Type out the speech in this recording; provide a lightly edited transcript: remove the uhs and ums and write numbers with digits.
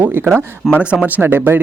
ఇక్కడ మనకు సంబంధించిన 70.